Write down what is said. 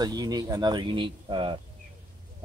Another unique.